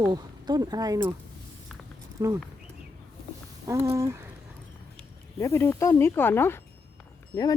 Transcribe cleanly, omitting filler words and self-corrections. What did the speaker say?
ต้นอะไรหนู นู่น เดี๋ยวไปดูต้นนี้ก่อนเนาะ เดี๋ยวมา